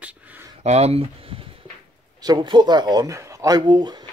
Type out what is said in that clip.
So we'll put that on. I will.